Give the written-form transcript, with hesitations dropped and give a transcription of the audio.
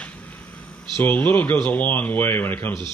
So a little goes a long way when it comes to